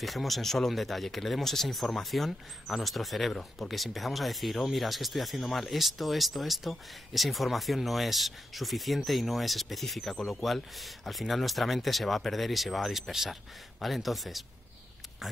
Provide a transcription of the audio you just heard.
Fijemos en solo un detalle, que le demos esa información a nuestro cerebro, porque si empezamos a decir, oh, mira, es que estoy haciendo mal esto, esto, esto, esa información no es suficiente y no es específica, con lo cual al final nuestra mente se va a perder y se va a dispersar, ¿vale? Entonces,